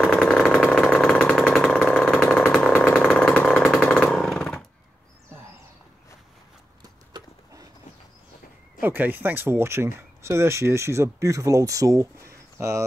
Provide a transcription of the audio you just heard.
Okay, thanks for watching. So there she is. She's a beautiful old saw.